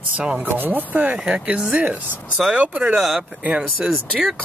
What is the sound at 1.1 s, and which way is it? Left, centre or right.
Speech, right.